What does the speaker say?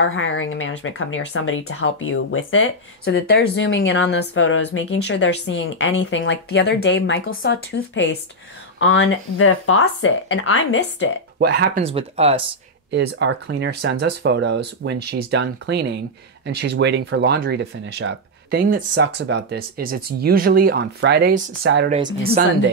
Hiring a management company or somebody to help you with it so that they're zooming in on those photos, making sure they're seeing anything. Like the other day, Michael saw toothpaste on the faucet and I missed it. What happens with us is our cleaner sends us photos when she's done cleaning and she's waiting for laundry to finish up. Thing that sucks about this is it's usually on Fridays, Saturdays, and Sundays.